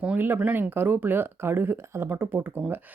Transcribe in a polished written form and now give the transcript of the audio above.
இல்லை அப்படின்னா நீங்கள் கருவேப்பிலை, கடுகு அதை மட்டும் போட்டுக்கோங்க.